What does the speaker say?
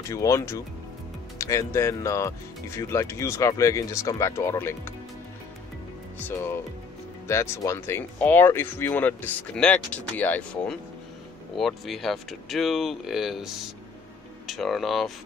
You want to, and then if you'd like to use CarPlay again, just come back to AutoLink. So that's one thing. Or if we want to disconnect the iPhone, what we have to do is turn off.